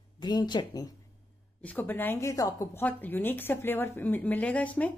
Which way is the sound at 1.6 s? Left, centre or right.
Centre.